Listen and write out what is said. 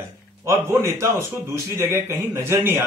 और वो नेता उसको दूसरी जगह कहीं नजर नहीं आ।